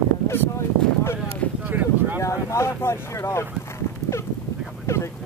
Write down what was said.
Yeah, the Mylar probably sheared off.